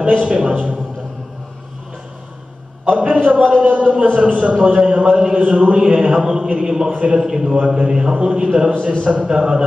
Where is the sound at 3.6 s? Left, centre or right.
Right.